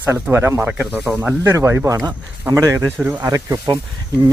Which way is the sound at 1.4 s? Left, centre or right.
Right.